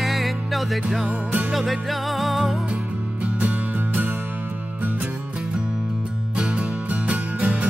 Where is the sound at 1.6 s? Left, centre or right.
Centre.